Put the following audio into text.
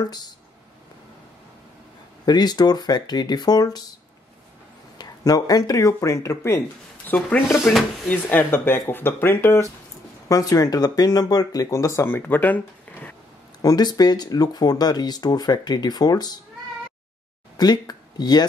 Restore factory defaults. Now enter your printer pin. So printer pin is at the back of the printer. Once you enter the pin number, click on the submit button. On this page, look for the restore factory defaults. Click yes.